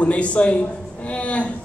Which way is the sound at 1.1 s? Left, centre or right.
Left.